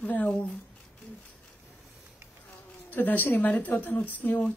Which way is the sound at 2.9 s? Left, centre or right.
Left.